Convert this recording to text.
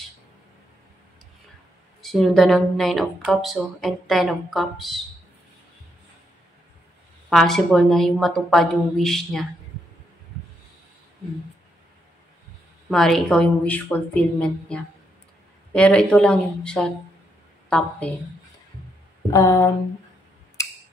Sinundan ng Nine of Cups, oh, and Ten of Cups. Possible na yung matupad yung wish niya. Maaari ikaw yung wish fulfillment niya. Pero ito lang yung sa top eh.